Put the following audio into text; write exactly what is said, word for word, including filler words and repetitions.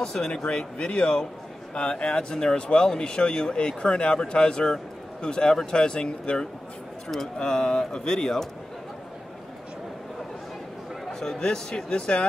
Also integrate video uh, ads in there as well. Let me show you a current advertiser who's advertising their through uh, a video. So this, this ad.